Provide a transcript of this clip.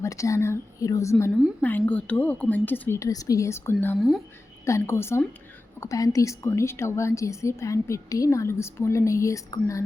Our channel. ఈరోజు మనం మ్యాంగోతో ఒక మంచి స్వీట్ రెసిపీ చేసుకుందాము. దానికోసం ఒక ప్యాన్ తీసుకొని స్టవ్ ఆన్ చేసి ప్యాన్ పెట్టి 4 స్పూన్ల నెయ్యి వేసుకున్నాను.